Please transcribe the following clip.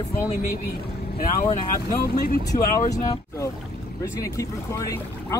For only maybe an hour and a half, no, maybe 2 hours now. So we're just gonna keep recording.